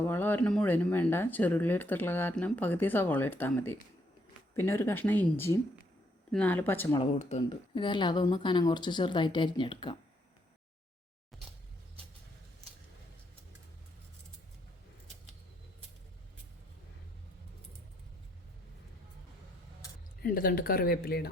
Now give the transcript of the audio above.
സവാള ഒരെണ്ണം മുഴുവനും വേണ്ട, ചെറുള്ളി എടുത്തിട്ടുള്ള കാരണം പകുതി സവാള എടുത്താൽ മതി. പിന്നെ ഒരു കഷ്ണം ഇഞ്ചിയും 4 പച്ചമുളക് കൊടുത്തിട്ടുണ്ട്. ഇതല്ലാതെ ഒന്ന് കനം കുറച്ച് ചെറുതായിട്ട് അരിഞ്ഞെടുക്കാം. 2 തണ്ട് കറിവേപ്പില ഇടാം.